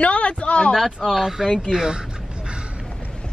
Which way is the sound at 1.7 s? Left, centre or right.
Right.